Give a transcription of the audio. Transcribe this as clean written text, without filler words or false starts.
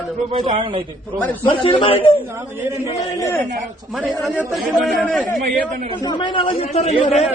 Proof అయితే ఆగండి అయితే. మరి సినిమా ఏంటి? సినిమా ఏంటి? మరి ఎలా చెప్తారు సినిమా ఏంటని? సినిమా ఎలా చెప్తారండి మరి?